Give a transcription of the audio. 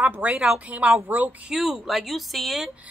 My braid out came out real cute. Like, you see it.